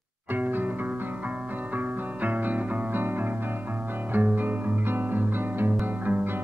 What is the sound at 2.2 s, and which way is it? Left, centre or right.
Music, right.